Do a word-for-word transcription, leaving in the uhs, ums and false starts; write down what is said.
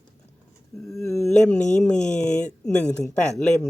เล่มนี้มี หนึ่งถึงแปด เล่ม